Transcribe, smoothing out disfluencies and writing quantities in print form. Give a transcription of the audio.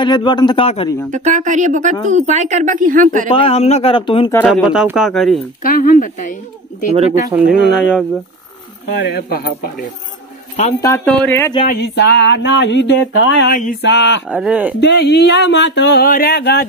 लेत बाटन तो का करी हम? तो का करिए बोका, तू उपाय करबा कि हम करब? उपाय हम ना करब, तुहिन करब। बताओ का करी हम? का हम बताई? हमरे कुछ समझ में ना आवत बा। अरे बाप रे, हम ता तोरे जैसा नहीं देखा ऐसा। अरे। देहिया मा तोरे।